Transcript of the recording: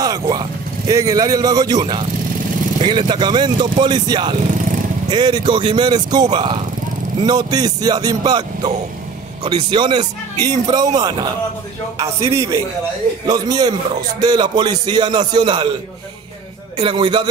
Agua en el área del Bajo Yuna, en el destacamento policial Érico Jiménez Cuba. Noticias de impacto. Condiciones infrahumanas. Así viven los miembros de la Policía Nacional en la comunidad.